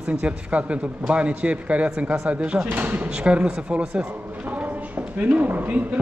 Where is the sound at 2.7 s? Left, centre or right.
Right.